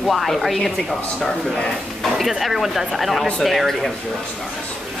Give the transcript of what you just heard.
Why are you going to take off a star for that? Because everyone does it. I don't understand. Also, they already have 0 stars.